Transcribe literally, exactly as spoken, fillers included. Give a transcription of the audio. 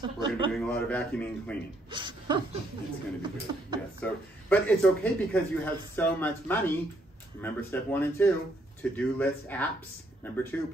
We're gonna be doing a lot of vacuuming and cleaning. It's gonna be good. Yes. So, but it's okay because you have so much money. Remember step one and two, to-do list apps. Number two,